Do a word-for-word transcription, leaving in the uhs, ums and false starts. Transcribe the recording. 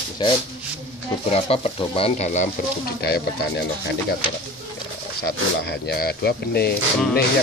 Misalnya beberapa pedoman dalam berbudidaya pertanian organik atau satu lahannya, dua benih, benih yang